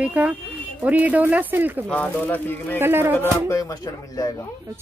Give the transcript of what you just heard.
का। और ये डोला सिल्क में, हाँ डोला सिल्क में कलर आपको एक मस्टर्ड मिल जाएगा।